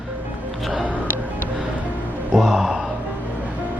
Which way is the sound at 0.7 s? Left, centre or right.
Right.